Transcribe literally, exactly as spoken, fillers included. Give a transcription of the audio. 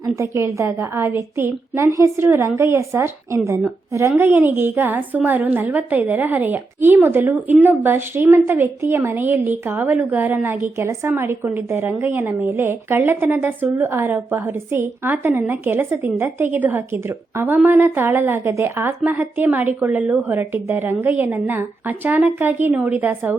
ಅಂತ ಕೇಳಿದಾಗ ಆ ವ್ಯಕ್ತಿ, ನನ್ನ ಹೆಸರು ರಂಗಯ್ಯ ಸರ್ ಎಂದನು. ರಂಗಯ್ಯನಿಗೀಗ ಸುಮಾರು ನಲವತ್ತೈದರ ಹರೆಯ. ಈ ಮೊದಲು ಇನ್ನೊಬ್ಬ ಶ್ರೀಮಂತ ವ್ಯಕ್ತಿಯ ಮನೆಯಲ್ಲಿ ಕಾವಲುಗಾರನಾಗಿ ಕೆಲಸ ಮಾಡಿಕೊಂಡಿದ್ದ ರಂಗಯ್ಯನ ಮೇಲೆ ಕಳ್ಳತನದ ಸುಳ್ಳು ಆರೋಪ ಹೊರಿಸಿ ಆತನನ್ನ ಕೆಲಸದಿಂದ ತೆಗೆದುಹಾಕಿದ್ರು. ಅವಮಾನ ತಾಳಲಾಗದೆ ಆತ್ಮಹತ್ಯೆ ಮಾಡಿಕೊಳ್ಳಲು ಹೊರಟಿದ್ದ ರಂಗಯ್ಯನನ್ನ ಅಚಾನಕ್ಕಾಗಿ ನೋಡಿದ.